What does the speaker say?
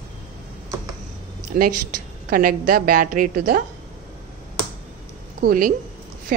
Next, connect the battery to the cooling fan.